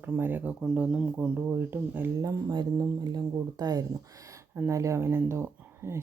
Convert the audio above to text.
ഡോക്ടർമാരെയൊക്കെ കൊണ്ടുവന്നും കൊണ്ടുപോയിട്ടും എല്ലാം മരുന്നും എല്ലാം കൊടുത്തായിരുന്നു. എന്നാലും അവനെന്തോ.